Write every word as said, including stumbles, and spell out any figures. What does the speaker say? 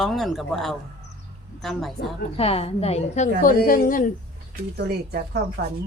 องเงินก็บ่เอา กำไว้ซะ ค่ะได้เทิงคนเทิงเงิน ตีตัวเลขจากความฝัน